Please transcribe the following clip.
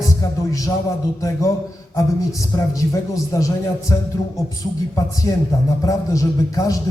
Dojrzała do tego, aby mieć z prawdziwego zdarzenia centrum obsługi pacjenta. Naprawdę, żeby każdy